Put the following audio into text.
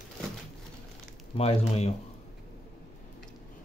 Mais um aí, ó.